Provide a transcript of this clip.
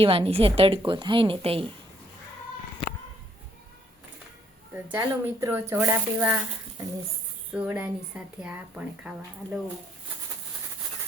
પીવાની છે, તડકો થાય ને તઈ. તો ચાલો મિત્રો, સોડા પીવા અને સોડાની સાથે આ પણ ખાવા. હાલો.